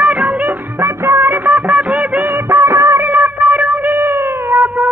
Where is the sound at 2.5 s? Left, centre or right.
Right.